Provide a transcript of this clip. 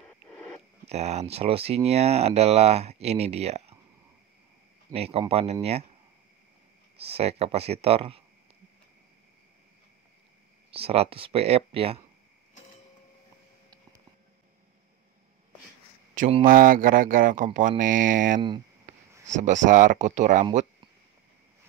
Dan solusinya adalah ini dia. Nih komponennya, saya kapasitor 100 PF ya. Cuma gara-gara komponen sebesar kutu rambut.